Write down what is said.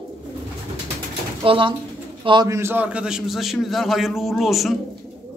Alan abimize, arkadaşımıza şimdiden hayırlı uğurlu olsun.